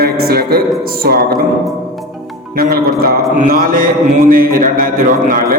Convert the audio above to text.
എക്സിലേക്ക് സ്വാഗതം. ഞങ്ങൾ കൊടുത്ത 4/3/2024.